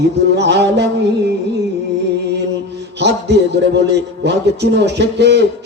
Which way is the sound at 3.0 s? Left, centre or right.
Right.